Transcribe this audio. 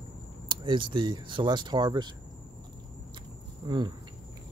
Is the Celeste Harvest.